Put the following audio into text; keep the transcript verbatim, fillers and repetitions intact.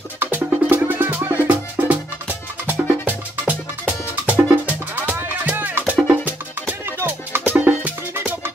Chinito, Chinito.